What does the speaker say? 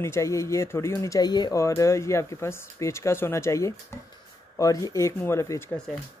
होनी चाहिए, ये थोड़ी होनी चाहिए। और ये आपके पास पेचकस होना चाहिए और ये एक मुंह वाला पेचकस है।